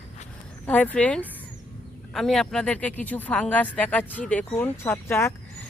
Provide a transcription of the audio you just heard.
Hi friends, আমি আপনাদেরকে কিছু ফাঙ্গাস দেখাচ্ছি। দেখুন ছত্রাক।